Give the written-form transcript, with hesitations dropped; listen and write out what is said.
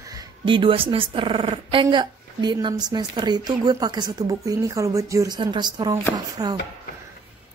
Di 2 semester, eh enggak, di 6 semester itu gue pakai satu buku ini kalau buat jurusan Restaurant Fachfrau.